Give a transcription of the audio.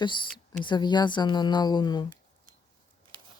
Щось зав'язано на луну.